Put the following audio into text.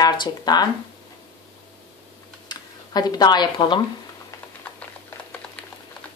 Gerçekten. Hadi bir daha yapalım.